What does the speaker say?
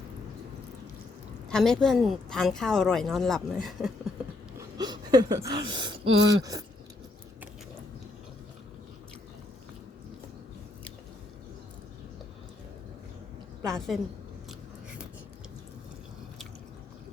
ทำให้เพื่อนทานข้าวอร่อยนอนหลับไหม ปลาเส้น